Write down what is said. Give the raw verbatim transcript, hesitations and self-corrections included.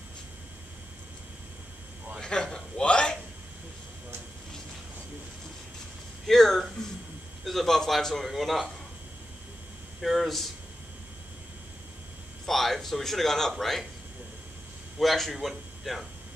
What? Here is above five, so we went up. Here's five, so we should have gone up, right? We actually went down.